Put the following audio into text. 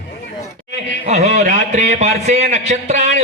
అహోరాత్రే పార్శ్వే నక్షత్రాణి.